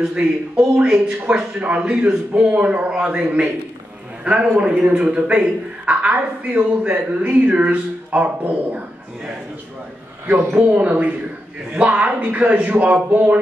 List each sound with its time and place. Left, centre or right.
0.0 s a man's voice: centre
10.2 s a man's voice: right